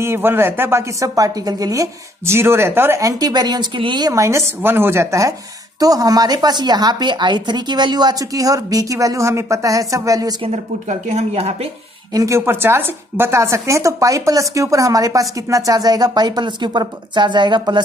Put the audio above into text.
लिए 1 रहता है, बाकी सब पार्टिकल के लिए 0 रहता है, और एंटी बैरियंस के लिए ये -1 हो जाता है। तो हमारे पास यहाँ पे I3 की वैल्यू आ चुकी है और B की वैल्यू हमें पता है, सब वैल्यू इसके अंदर पुट करके हम यहाँ पे इनके ऊपर चार्ज बता सकते हैं। तो पाई प्लस के ऊपर हमारे पास कितना चार्ज आएगा, पाई प्लस के ऊपर चार्ज आएगा